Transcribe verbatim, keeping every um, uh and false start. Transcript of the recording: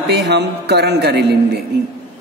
पे हम करण का रीडिंग।